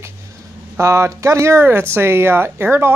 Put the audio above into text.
Got here, it's a Airdox.